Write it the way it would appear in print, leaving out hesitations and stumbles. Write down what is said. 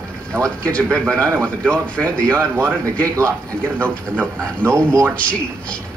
I want the kids in bed by 9. I want the dog fed, the yard watered, and the gate locked. And get a note to the milkman. No more cheese.